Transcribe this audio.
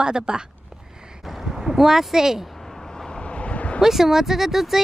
的吧？哇塞，为什么这个都这？